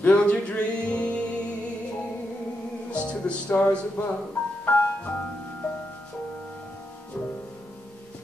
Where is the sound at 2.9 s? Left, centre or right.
Centre.